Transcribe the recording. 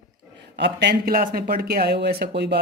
आप 10th class में पढ़ के आए हो, ऐसा कोई बात।